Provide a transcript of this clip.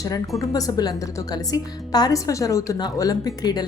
చరణ్ కుటుంబ సభ్యులందరితో కలిసి ప్యారిస్లో జరుగుతున్న ఒలింపిక్ క్రీడల.